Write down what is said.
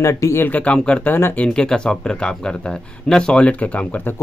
ना TL का काम करता है, ना NK का सॉफ्टवेयर काम करता है, ना सॉलिड का काम करता है।